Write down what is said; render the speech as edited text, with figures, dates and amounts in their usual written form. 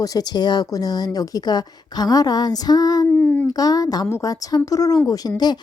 곳을 제외하고는 여기가 광활한 산과 나무가 참 푸르른 곳인데.